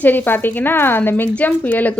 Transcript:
செடி பார்த்தீங்கன்னா அந்த மிக்ஜம் புயலுக்கு.